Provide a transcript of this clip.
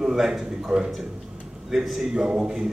Don't like to be corrected. Let's say you are working.